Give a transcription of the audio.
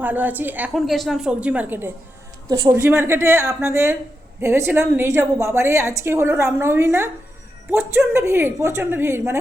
ভালো আছি। এখন গেছিলাম সবজি মার্কেটে। তো সবজি মার্কেটে আপনাদের ভেবেছিলাম নিয়ে যাবো, বাবারে আজকে হলো রামনবমী না, প্রচণ্ড ভিড়, প্রচণ্ড ভিড়, মানে।